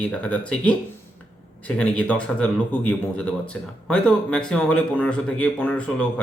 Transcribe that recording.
দেখা যাচ্ছে কি সেখানে গিয়ে 10,000 লোকও গিয়ে পৌঁছাতে পারছে না। হয়তো ম্যাক্সিমাম হলে 1500 থেকে 1500 লোক।